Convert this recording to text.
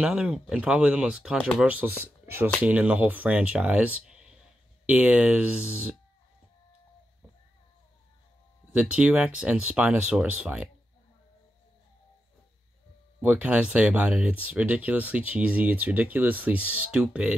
Another, and probably the most controversial scene in the whole franchise, is the T-Rex and Spinosaurus fight. What can I say about it? It's ridiculously cheesy, it's ridiculously stupid.